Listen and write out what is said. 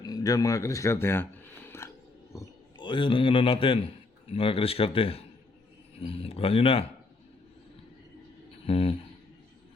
Diyan mga kadiskarte ha. O yun ang ano natin, mga kadiskarte. Kuha nyo na.